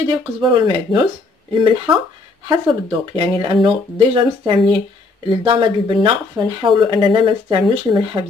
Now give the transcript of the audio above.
ديال القزبر والمعدنوس، الملحة حسب الذوق، يعني لأنه déjà مستعملين الضامه ديال البنه فنحاولوا اننا ما نستعملوش الملحة.